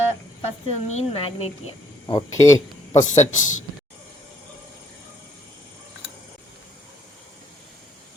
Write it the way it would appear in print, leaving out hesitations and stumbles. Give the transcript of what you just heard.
First മീൻ magnet ചെയ്യാം. Okay, ഇപ്പം set.